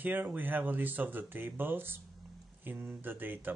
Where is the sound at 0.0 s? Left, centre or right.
Right.